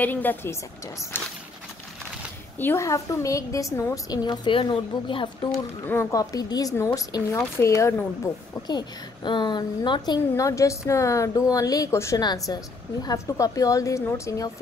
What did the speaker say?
The three sectors. You have to make these notes in your fair notebook. You have to copy these notes in your fair notebook. Okay, not just do only question answers. You have to copy all these notes in your